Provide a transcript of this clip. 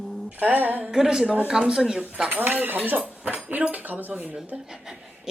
그릇이 너무 감성이 없다. 아유, 감성 이렇게 감성 있는데?